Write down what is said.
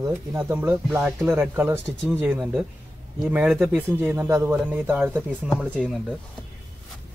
ഇതിനകത്ത് നമ്മൾ ബ്ലാക്കിൽ red colour stitching ചെയ്യുന്നുണ്ട്. ഈ മേളത്തെ പീസും ചെയ്യുന്നുണ്ട്, അതുപോലെ തന്നെ ഈ താഴത്തെ പീസും നമ്മൾ ചെയ്യുന്നുണ്ട്.